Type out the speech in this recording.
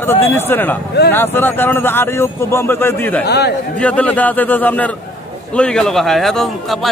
তো জিনিস চেনে না, না চেনার কারণে আড়ি হোক বোম্বে করে দিয়ে দেয়, দিয়ে দিলে দেখা যায় আপনার লই গেল। হ্যাঁ, তো।